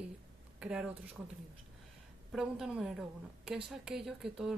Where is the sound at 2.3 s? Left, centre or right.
Centre.